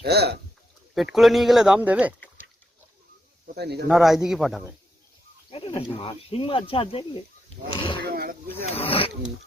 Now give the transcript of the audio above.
হ্যাঁ। পেট খুলে নিয়ে গেলে দাম দেবে? কোথায় নিয়ে না রায়দিঘি পাঠাবে। শিং মাছ যা দেখলে।